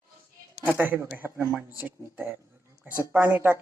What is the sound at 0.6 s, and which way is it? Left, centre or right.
A woman's voice, right.